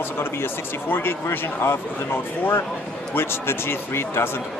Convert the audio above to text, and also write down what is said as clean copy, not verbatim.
Also going to be a 64 gig version of the Note 4, which the G3 doesn't.